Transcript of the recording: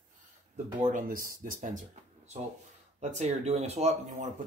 the board on this dispenser. So let's say you're doing a swap and you want to put